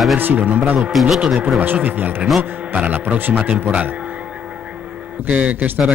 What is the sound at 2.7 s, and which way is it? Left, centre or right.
Speech, right.